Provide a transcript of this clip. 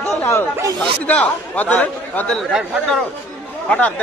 দাও।